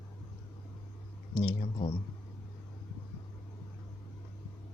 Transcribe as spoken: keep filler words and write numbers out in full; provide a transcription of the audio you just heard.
นี่ครับผม